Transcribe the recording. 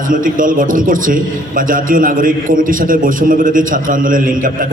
রাজনৈতিক দল গঠন করছে বা জাতীয় নাগরিক কমিটির সাথে বৈষম্য বিরোধী ছাত্র আন্দোলনের লিঙ্ক আপটা।